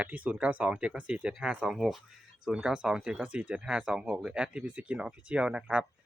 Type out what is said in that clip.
ที่ 0927947526 0927947526 หรือ @TPSkinOfficial นะครับ